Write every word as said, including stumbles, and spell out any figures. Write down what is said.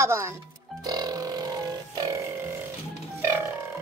Bun.